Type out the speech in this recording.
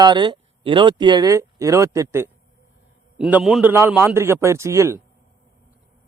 6, 27, 28 இந்த 3 நாள் மாந்திரிக பயிற்சியில்.